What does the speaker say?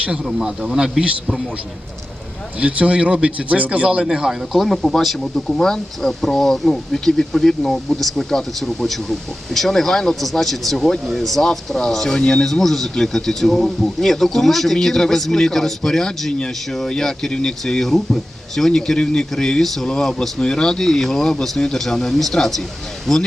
Громада, вона більш спроможня. Для цього і робиться це Ви сказали об'єднання. негайно. Коли ми побачимо документ, про, ну, який відповідно буде скликати цю робочу групу? Якщо негайно, це значить сьогодні, завтра. Сьогодні я не зможу закликати цю групу. Ні, документ, тому що мені яким ви треба змінити скликаєте. розпорядження, що я керівник цієї групи. Сьогодні керівник Ривіс, голова обласної ради і голова обласної державної адміністрації. Вони